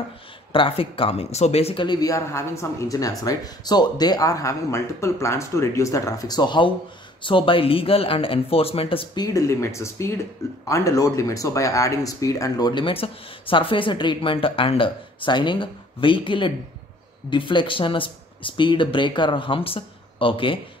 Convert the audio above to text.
Traffic calming. So basically we are having some engineers, right? So they are having multiple plans to reduce the traffic. So how? So by legal and enforcement, speed limits, speed and load limits. So by adding speed and load limits, surface treatment and signing, vehicle deflection, speed breaker humps. Okay.